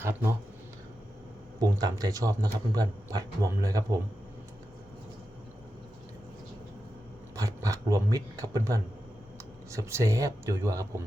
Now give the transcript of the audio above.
ครับเนาะ ปรุงตามใจชอบนะครับเพื่อนๆผัดรวมเลยครับผม ผัดผักรวมมิตรครับเพื่อนๆแซ่บๆยั่วๆครับผม